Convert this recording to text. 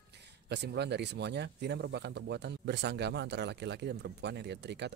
Kesimpulan dari semuanya, zina merupakan perbuatan bersanggama antara laki-laki dan perempuan yang tidak terikat.